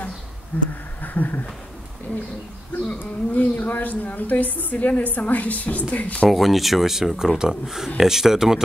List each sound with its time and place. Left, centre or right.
0.5 s a woman's voice: left
3.0 s a woman's voice: left
6.2 s speech: centre